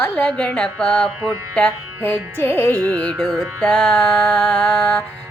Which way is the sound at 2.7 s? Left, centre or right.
Right.